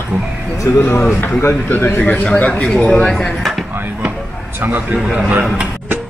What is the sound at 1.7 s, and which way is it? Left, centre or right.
Speech, left.